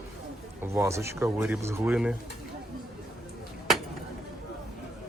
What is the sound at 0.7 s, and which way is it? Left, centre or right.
Speech, centre.